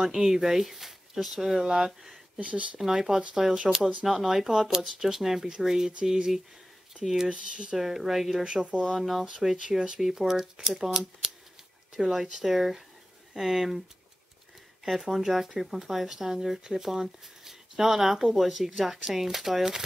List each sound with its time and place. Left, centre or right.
0.0 s speech: centre
2.3 s speech: right
2.8 s speech: centre
4.0 s speech: centre
7.2 s speech: right
7.7 s speech: centre
9.2 s speech: centre
9.9 s speech: centre
12.1 s speech: centre
14.9 s speech: centre